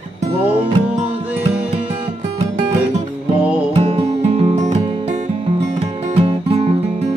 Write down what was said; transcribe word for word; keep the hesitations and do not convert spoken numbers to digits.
我的凝望。